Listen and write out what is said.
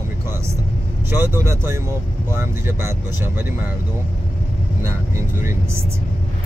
آمریکا هستن. شاید دولت های ما با هم دیگه بد باشن، ولی مردم نه، اینطوری نیست.